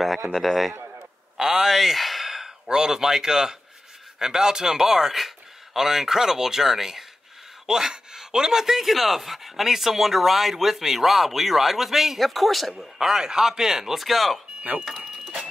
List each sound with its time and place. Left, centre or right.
0.0 s a man's voice: centre
12.7 s a man's voice: centre
14.6 s speech: right